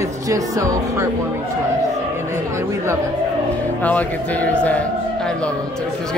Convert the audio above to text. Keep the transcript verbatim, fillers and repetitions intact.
It's just so heartwarming to us, and, and, and we love it. All I can tell you is that I love them. Just.